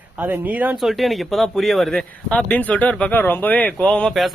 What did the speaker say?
அதை நீதான் சொல்லிட்டு எனக்கு இப்பதான் புரிய வருது அப்படின்னு சொல்லிட்டு ஒரு பக்கம் ரொம்பவே கோவமா பேச.